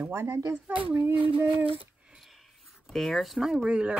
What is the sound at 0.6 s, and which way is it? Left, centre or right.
Speech, right.